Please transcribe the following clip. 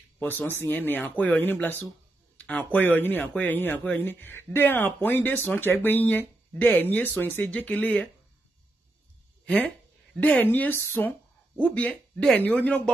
Pɔ sɔn sinyɛn nɛ a kwɛ yɔ nyini blasu. A kwɛ yɔ nyini, a kwɛ yɔ nyini, a kwɛ yɔ nyini. Dɛ a pɔn de sɔn tsɛ gbe nyɛ. Dɛ ni e sɔn se jekele yɛ. Hɛn? Dɛ ni e sɔn, ou bien dɛ ni o nyrɔ gbɔ.